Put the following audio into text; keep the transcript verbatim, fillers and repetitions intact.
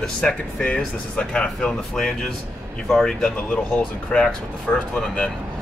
The second phase, this is like kind of filling the flanges. You've already done the little holes and cracks with the first one, and then